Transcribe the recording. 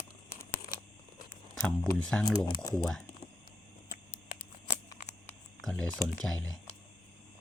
ทำบุญสร้างโรงครัว ก็เลยสนใจเลย